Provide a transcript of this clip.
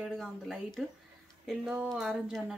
ఉంది, light yellow orange అన్నట్టు.